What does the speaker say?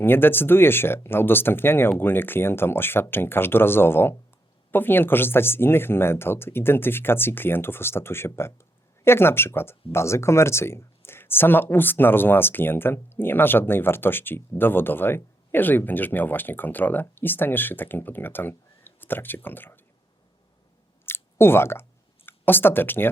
Nie decyduje się na udostępnianie ogólnie klientom oświadczeń każdorazowo, powinien korzystać z innych metod identyfikacji klientów o statusie PEP, jak na przykład bazy komercyjne. Sama ustna rozmowa z klientem nie ma żadnej wartości dowodowej, jeżeli będziesz miał właśnie kontrolę i staniesz się takim podmiotem w trakcie kontroli. Uwaga! Ostatecznie